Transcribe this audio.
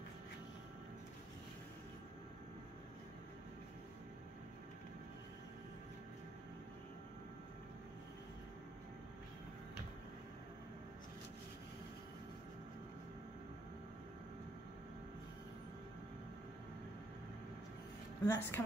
And that's come